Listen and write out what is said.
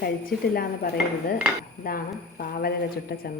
കഴിച്ചിട്ടില്ല എന്ന് പറയരുത്. ഇതാണ് പാവലില ചുട്ട ചമ്മന്തി.